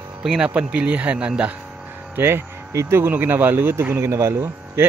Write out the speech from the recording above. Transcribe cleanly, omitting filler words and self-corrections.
Penginapan pilihan anda. Okey, itu Gunung Kinabalu, itu Gunung Kinabalu. Okey.